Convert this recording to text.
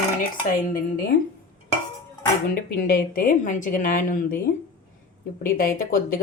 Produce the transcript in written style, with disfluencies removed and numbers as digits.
Minutes అయిందండి. ఇదిగోండి పిండి అయితే మంచిగా నానుంది. ఇప్పుడు ఇదైతే కొద్దిగా.